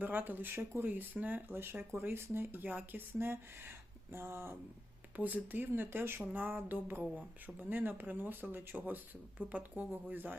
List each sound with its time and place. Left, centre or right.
0.0 s speech: right
0.9 s speech: right
5.1 s speech: right
6.3 s speech: right